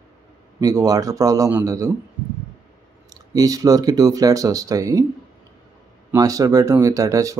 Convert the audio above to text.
మీకు water problem ఉండదు. Each ఫ్లోర్కి 2 ఫ్లాట్స్ వస్తాయి. Master bedroom with attach.